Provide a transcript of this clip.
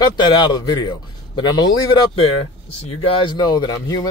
Cut that out of the video, but I'm going to leave it up there so you guys know that I'm human.